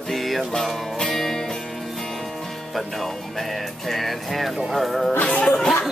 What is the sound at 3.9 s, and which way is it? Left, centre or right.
Speech, centre.